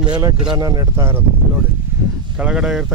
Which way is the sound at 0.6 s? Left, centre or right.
Right.